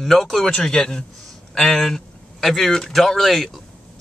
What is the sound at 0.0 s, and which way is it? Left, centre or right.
Speech, centre.